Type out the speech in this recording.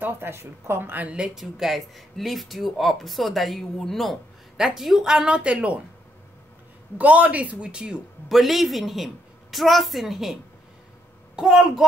Thought I should come and let you guys lift you up so that you will know that you are not alone. God is with you. Believe in him. Trust in him. Call God.